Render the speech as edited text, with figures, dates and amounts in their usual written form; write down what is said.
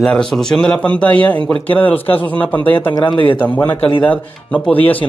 La resolución de la pantalla, en cualquiera de los casos, una pantalla tan grande y de tan buena calidad no podía sino